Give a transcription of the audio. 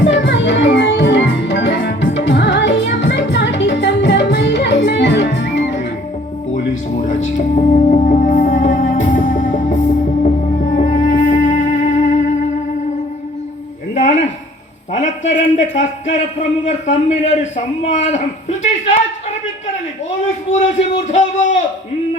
Mariamman കാട്ടിത്തந்த മയിലെണ്ണை. Police മൂരാച്ചി. എന്താണ് സ്ഥലത്തെ രണ്ട് തസ്കര പ്രമുഖർ തമ്മിലൊരു സംവാദം? ബ്രിട്ടീഷ് രാജ് അറബിക്കടലിൽ. പോലീസ് മൂരാച്ചി മുർദാബാദ്.